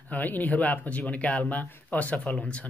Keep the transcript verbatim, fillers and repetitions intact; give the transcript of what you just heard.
यिनीहरू आफ्नो जीवनकालमा असफल हुन्छन्।